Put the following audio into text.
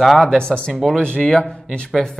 Dessa simbologia, a gente